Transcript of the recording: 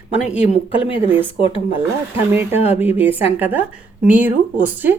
మనం ఈ ముక్కల మీద వేసుకోవటం వల్ల టమాటా అవి వేసాం కదా, నీరు వచ్చి.